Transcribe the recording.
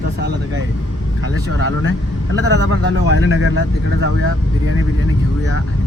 तसं आला तर काय खाल्याशिवाय आलो नाही. चला तर आता आपण चाललो वायले नगरला, तिकडे जाऊया, बिर्याणी बिर्याणी घेऊया आणि.